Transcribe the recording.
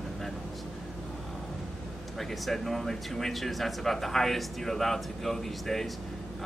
Fundamentals. Like I said, normally 2 inches, that's about the highest you're allowed to go these days.